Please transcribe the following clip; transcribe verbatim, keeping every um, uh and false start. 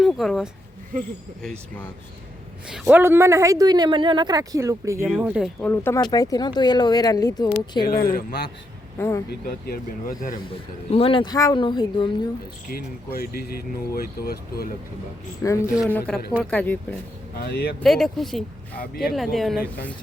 શું કરવો? Face mask. ઓલું તો મને હૈદું ને મને જો નકરા ખીલ ઉપડી ગયા મોઢે. ઓલું તમારી પાસેથી નહોતું એલોવેરા લીધું ઉખેડવાનું. માસ્ક. હા. એ તો અત્યારે બેન વધારે ને વધારે. મને થાવ ન હૈદું આમ જો. સ્કિન કોઈ ડિઝીઝ નું હોય તો વસ્તુ અલગ છે, બાકી આમ જો નકરા ફોડકા જ ઉપડે. આ એક દઈ દે ખુશી. આ બે કેટલા દેવાના? ત્રણ.